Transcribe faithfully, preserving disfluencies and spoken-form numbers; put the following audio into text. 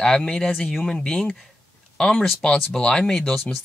I've made as a human being, I'm responsible. I made those mistakes.